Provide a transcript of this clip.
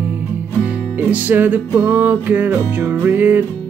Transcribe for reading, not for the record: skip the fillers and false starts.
Inside the pocket of your ripped.